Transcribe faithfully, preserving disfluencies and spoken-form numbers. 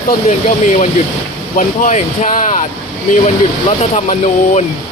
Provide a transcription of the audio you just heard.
ต้นเดือนก็มีวันหยุดวันพ่อแห่งชาติ มีวันหยุดรัฐธรรมนูญ